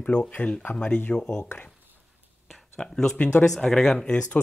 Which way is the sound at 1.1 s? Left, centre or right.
Centre.